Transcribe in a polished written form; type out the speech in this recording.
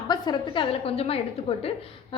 அவசரத்துக்கு அதில் கொஞ்சமாக எடுத்து போட்டு.